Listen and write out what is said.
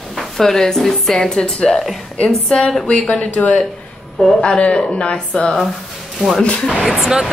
Photos with Santa today. Instead, we're going to do it at a nicer one. It's not.